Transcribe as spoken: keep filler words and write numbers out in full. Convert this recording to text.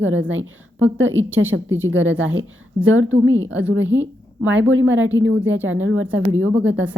गरज नाही, फक्त इच्छाशक्तीची गरज आहे. जर तुम्ही अजूनही मायबोली मराठी न्यूज या चॅनलवरचा व्हिडिओ बघत असाल.